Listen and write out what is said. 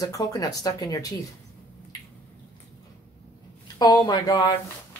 A coconut stuck in your teeth. Oh my God.